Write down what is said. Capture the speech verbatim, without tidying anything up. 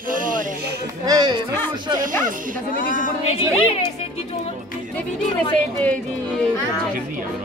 Eh, non lasciare. Caspita, se mi dici pure Devi dire se di tuo... Devi dire se è di... di...